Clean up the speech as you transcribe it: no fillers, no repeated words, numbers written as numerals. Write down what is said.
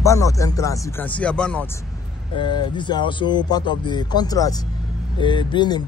Aba North entrance. You can see Aba North. These are also part of the contract being in.